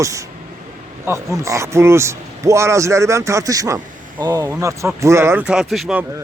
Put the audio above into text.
Akbunus. Akbunus. Bu arazileri ben tartışmam. Oo, onlar çok güzel. Buraları tartışmam.